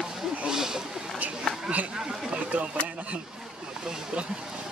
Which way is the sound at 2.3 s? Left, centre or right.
Right.